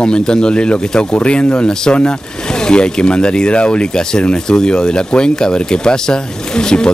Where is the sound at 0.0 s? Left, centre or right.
Centre.